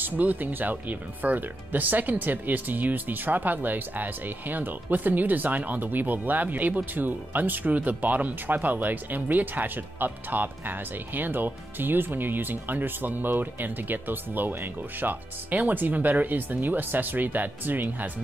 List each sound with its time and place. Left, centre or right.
0.0 s speech: right